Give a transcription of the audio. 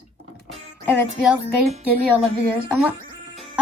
Evet, biraz garip geliyor olabilir ama.